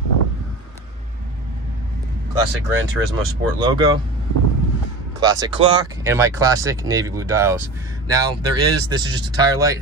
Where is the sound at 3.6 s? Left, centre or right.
Centre.